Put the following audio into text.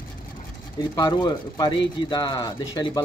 Ele parou, eu parei de deixar ele balançar.